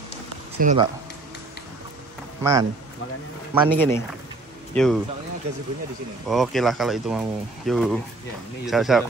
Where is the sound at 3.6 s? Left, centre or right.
Centre.